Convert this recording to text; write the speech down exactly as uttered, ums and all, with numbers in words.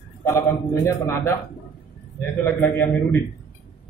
empat ratus delapan puluh-nya penadah, yaitu laki-laki Amiruddin.